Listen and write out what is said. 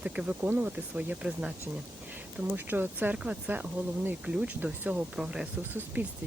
Таки виконувати своє призначення. Тому що церква – це головний ключ до всього прогресу в суспільстві.